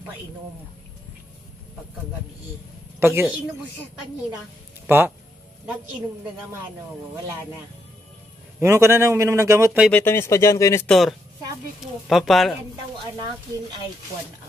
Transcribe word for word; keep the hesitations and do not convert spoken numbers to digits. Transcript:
Painom. Pagkagabi. Pag- Ay, inom mo siya kanina. Pa? Nag-inom na naman, oh, wala na. Uminom ka na na, uminom ng gamot, may vitamins pa dyan, Kuya Nestor. Sabi ko, Papa, yan daw anakin ay kwan.